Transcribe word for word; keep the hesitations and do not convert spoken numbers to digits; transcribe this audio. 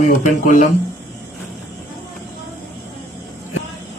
আমি ওপেন করলাম।